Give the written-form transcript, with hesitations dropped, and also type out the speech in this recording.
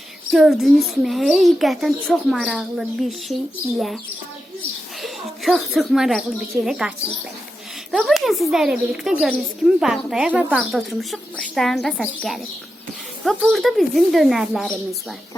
Gördüyünüz kimi həqiqətən çox maraqlı bir şey ilə, çox-çox maraqlı bir şeylə qarşınızdayıq. Və bu gün sizlərlə birlikdə gördüyünüz kimi bağdayıq və bağda oturmuşuq, quşların da səsi gəlir. Və burada bizim dönərlərimiz var.